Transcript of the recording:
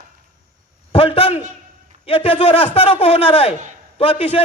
फलटण येथे जो रास्ता रोको होणार आहे तो अतिशय.